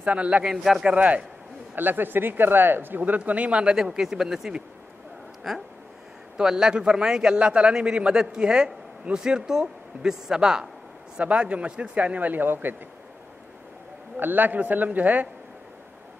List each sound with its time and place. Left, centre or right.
0.0 s a man's voice: right
0.4 s a man's voice: centre
0.8 s a man's voice: right
1.8 s speech: right
3.2 s a man's voice: right
3.7 s a man's voice: centre
6.3 s a man's voice: centre; by 12.7 s right
14.1 s a man's voice: right